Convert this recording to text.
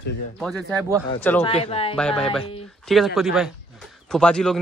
बहुत जल्द से आए बुआ, चलो okay bye bye bye. ठीक है सबको दी बाय। फूफा जी लोग।